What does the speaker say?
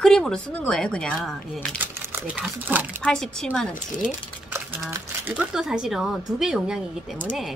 크림으로 쓰는 거예요, 그냥. 예. 예, 5통 87만원치. 아, 이것도 사실은 2배 용량이기 때문에.